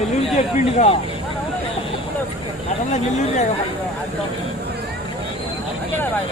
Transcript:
నెల్లూరు చెప్పిండుగా. అసలు నెల్లూరు.